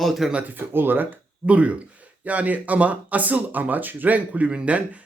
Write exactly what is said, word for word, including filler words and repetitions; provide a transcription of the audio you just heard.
Alternatifi olarak duruyor. Yani ama asıl amaç Rennes kulübünden.